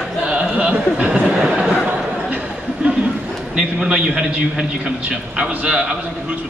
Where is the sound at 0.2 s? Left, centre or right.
Right.